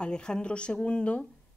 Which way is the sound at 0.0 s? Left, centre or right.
Centre.